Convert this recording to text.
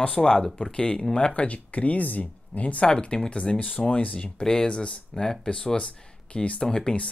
Nosso lado, porque numa época de crise, a gente sabe que tem muitas demissões de empresas, né? Pessoas que estão repensando.